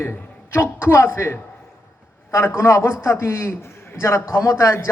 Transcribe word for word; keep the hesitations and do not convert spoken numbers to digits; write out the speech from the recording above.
চক্ষু আছে, তার কোনো অবস্থাতেই যারা ক্ষমতায়।